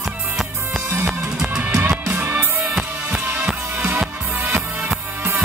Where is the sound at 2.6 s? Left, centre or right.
Centre.